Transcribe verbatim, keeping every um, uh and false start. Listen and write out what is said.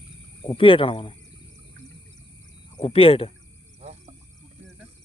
കുപ്പിയായിട്ടാണോ പോകുന്നത്? കുപ്പിയായിട്ട്.